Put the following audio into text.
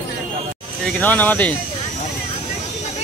এটা কি নয় না মাদি?